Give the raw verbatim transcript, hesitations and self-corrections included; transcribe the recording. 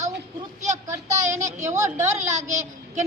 આવું કૃત્ય કરતા એને એવો ડર લાગે કે.